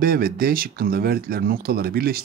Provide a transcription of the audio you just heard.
B ve D şıkkında verdikleri noktaları birleştirdiğimizde